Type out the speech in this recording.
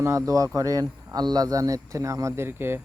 দোয়া করেন আল্লাহ জানে আমাদেরকে।